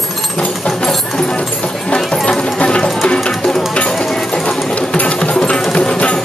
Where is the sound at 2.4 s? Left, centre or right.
Left.